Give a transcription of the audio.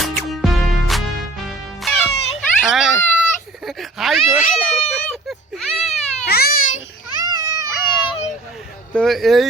High. তো এই।